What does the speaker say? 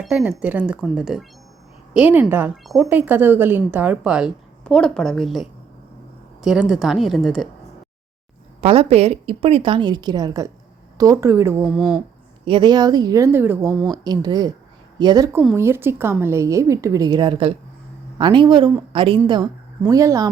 சட்டென திறந்து கொண்டது. ஏனென்றால் கோட்டை கதவுகளின் தாழ்பால் போடப்படவில்லை, திறந்து தான் இருந்தது. பல பேர் இப்படித்தான் இருக்கிறார்கள். தோற்றுவிடுவோமோ, எதையாவது இழந்து விடுவோமோ என்று எதற்கும் முயற்சிக்காமலேயே விட்டுவிடுகிறார்கள். அனைவரும் அறிந்த முயல்.